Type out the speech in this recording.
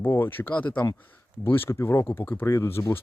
Або чекати там близько півроку, поки приїдуть з обласної.